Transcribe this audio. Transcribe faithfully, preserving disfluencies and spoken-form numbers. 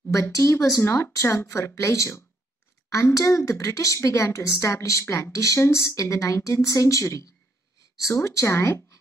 But tea was not drunk for pleasure until the British began to establish plantations in the nineteenth century. So chai.